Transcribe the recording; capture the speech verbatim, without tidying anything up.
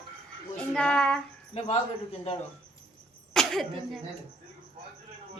ఇంకా మీ బాగా పెట్టు, తింటాడు. తిన్నాడు.